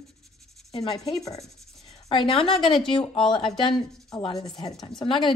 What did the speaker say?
in my paper. All right, now I'm not gonna do all, I've done a lot of this ahead of time, so I'm not gonna